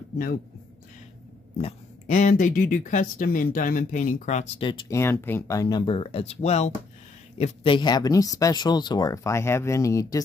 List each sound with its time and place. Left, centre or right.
1.6 s speech: left